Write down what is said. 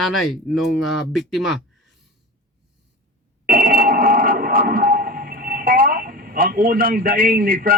Nanay nung biktima. Po? Ang unang daing ni